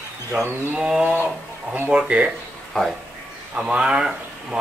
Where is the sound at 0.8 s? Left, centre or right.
Centre.